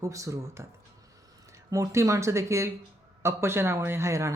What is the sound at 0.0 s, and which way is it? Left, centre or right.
Speech, right.